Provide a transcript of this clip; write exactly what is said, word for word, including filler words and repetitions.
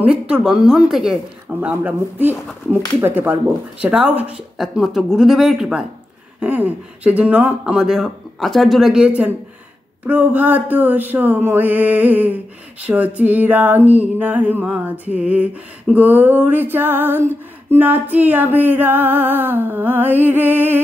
মৃত্যুর বন্ধন থেকে আমরা আমরা মুক্তি মুক্তি পেতে পারবো, সেটাও একমাত্র গুরুদেবের কৃপায়। হ্যাঁ, সেজন্য আমাদের আচার্যরা গিয়েছেন, প্রভাত সময়ে শচীরাঙিনার মাঝে গৌরচাঁদ নাচিয়া বেড়ায় রে।